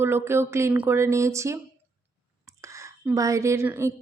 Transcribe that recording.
গুলোকেও clean করে নিয়েছি। বাইরের।